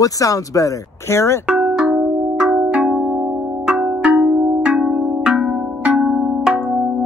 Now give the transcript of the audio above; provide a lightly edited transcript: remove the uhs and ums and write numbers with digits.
What sounds better? Carrot?